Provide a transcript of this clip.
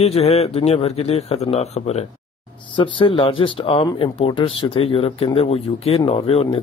ये जो है दुनिया भर के लिए खतरनाक खबर है। सबसे largest arm importers जो थे यूरोप के अंदर वो यूके, नॉर्वे और।